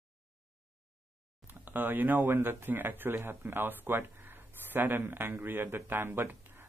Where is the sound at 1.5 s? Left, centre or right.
Right.